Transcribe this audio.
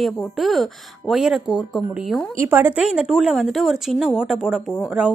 போட்டு ஒயரை கோர்க்க முடியும். இப்போ அடுத்து இந்த டூலில் வந்துட்டு ஒரு சின்ன ஓட்டை போட போகிறோம்.